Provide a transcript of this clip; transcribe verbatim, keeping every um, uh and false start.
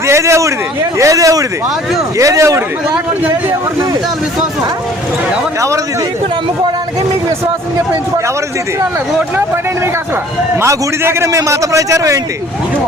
ఏ దేవుడిది? ఏ దేవుడిది? ఏ దేవుడిది? ఎవరిది ఇది? మీకు నమ్ముకోవడానికి, మీకు విశ్వాసం పెంచుకోవడానికి ఎవరిది ఇది? రోడ్లో పడండి మీకు అసలు. మా గుడి దగ్గర మీ మత ప్రచారం ఏంటి?